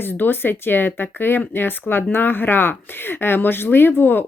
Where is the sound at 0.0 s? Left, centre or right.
Left.